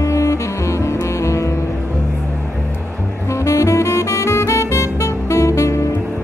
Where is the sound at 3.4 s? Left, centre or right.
Left.